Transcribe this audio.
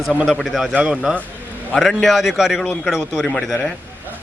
ಸಂಬಂಧಪಟ್ಟಿದೆ ಆ ಜಾಗವನ್ನು ಅರಣ್ಯಾಧಿಕಾರಿಗಳು ಒಂದು ಕಡೆ ಒತ್ತುವರಿ ಮಾಡಿದ್ದಾರೆ.